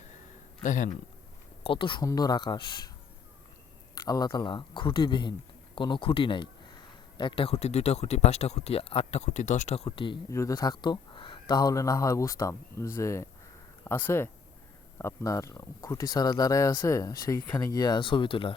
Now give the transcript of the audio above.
দেখেন কত সুন্দর আকাশ, আল্লাহ তাআলা খুঁটিবিহীন, কোনো খুঁটি নাই। একটা খুঁটি, দুইটা খুঁটি, পাঁচটা খুঁটি, আটটা খুঁটি, 10টা খুঁটি যদি থাকতো তাহলে না হয় বুঝতাম যে আছে আপনার খুঁটি ছাড়া দাঁড়ায় আছে, সেইখানে গিয়া ছবি তোলা।